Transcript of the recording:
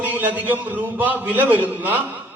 കോടിയിലധികം രൂപ വില വരുന്ന.